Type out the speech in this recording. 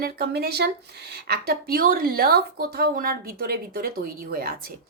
Combination, একটা pure লাভ কোথাও ওনার ভিতরে ভিতরে তৈরি হয়ে আছে।